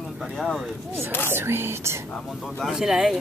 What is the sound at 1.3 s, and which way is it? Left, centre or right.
Speech, right.